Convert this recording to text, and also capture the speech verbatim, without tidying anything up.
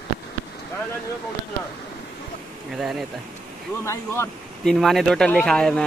यता हेर्ने यता। तिन माने दोटल लेखा आयो।